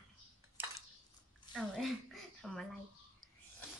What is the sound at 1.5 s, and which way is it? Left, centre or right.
A woman's voice, centre.